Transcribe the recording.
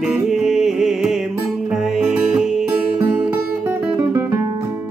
Đêm nay.